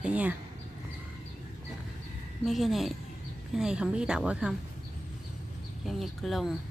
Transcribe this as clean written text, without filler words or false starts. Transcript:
Cả nhà. Mấy cái này không biết đậu hay không. Rau Nhật lùng.